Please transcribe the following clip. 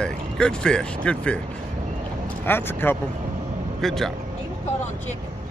Good fish, good fish. That's a couple. Good job. He was caught on chicken.